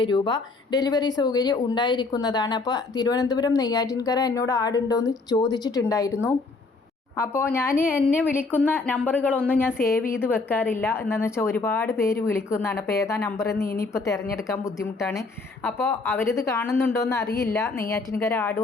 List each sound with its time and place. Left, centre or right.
0.0 s speech: centre
7.2 s speech: centre